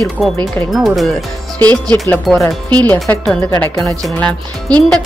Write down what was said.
இருக்கும் அப்படின்னு கேட்டிங்கன்னா ஒரு ஸ்பேஸ் ஜெட்டில் போகிற ஃபீல் எஃபெக்ட் வந்து கிடைக்கும்னு வச்சுங்களேன். இந்த